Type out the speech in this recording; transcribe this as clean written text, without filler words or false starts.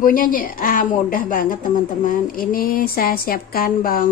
Bumbunya mudah banget teman-teman. Ini saya siapkan bawang.